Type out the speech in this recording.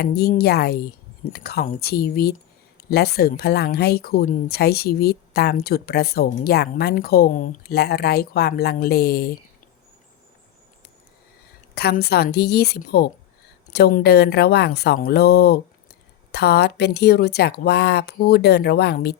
อันยิ่งใหญ่ ของชีวิต และเสริมพลังให้คุณใช้ชีวิตตามจุดประสงค์อย่างมั่นคงและไร้ความลังเล คำสอนที่ 26 จงเดินระหว่างสองโลก ทอดเป็นที่รู้จักว่าผู้เดินระหว่างมิ